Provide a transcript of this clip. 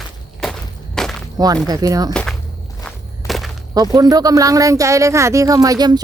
ฮ้อนค่ะพี่น้อง ขอบคุณทุกกำลังแรงใจเลยค่ะ ที่เข้ามาเยี่ยม